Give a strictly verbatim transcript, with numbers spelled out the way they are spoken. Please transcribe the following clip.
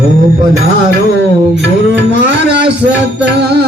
પધારો ગુરુ મારા સત.